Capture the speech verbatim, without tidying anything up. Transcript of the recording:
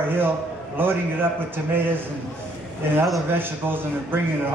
Hill, loading it up with tomatoes and, and other vegetables, and then bringing it